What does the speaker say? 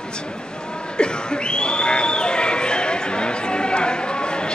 No, no puedo creer.